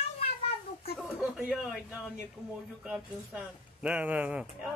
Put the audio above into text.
Ioi, Doamne, cum o jucat în sat. Da, da, da.